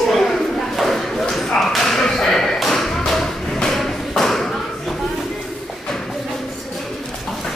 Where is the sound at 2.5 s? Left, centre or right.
Centre.